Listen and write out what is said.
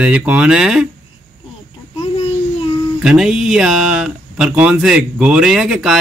ये कौन है? कन्हैया। पर कौन से, गोरे हैं कि काले?